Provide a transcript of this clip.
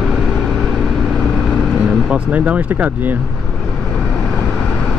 Eu não posso nem dar uma esticadinha.